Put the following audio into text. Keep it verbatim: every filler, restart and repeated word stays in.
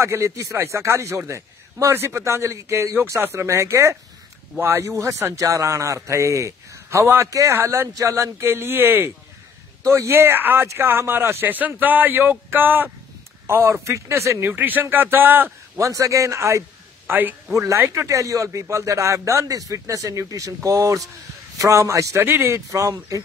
के लिए तीसरा हिस्सा खाली छोड़ दें। महर्षि पतंजलि के योग शास्त्र में है कि वायु संचारणार्थ, हवा के हलन चलन के लिए। तो ये आज का हमारा सेशन था योग का और fitness and nutrition का था। Once again I I would like to tell you all people that I have done this fitness and nutrition course from, I studied it from.